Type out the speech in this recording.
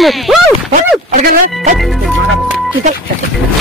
अरे।